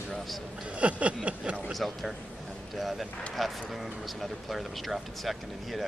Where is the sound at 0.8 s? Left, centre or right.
Right.